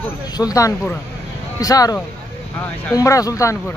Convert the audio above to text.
Sultanpur Hisar, Umra Sultanpur.